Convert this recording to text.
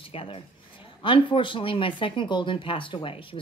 Together. Unfortunately, my second golden passed away. He was